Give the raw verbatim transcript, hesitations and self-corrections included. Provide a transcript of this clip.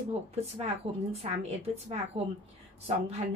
หก พฤษภาคมถึง สามสิบเอ็ด พฤษภาคม สองพัน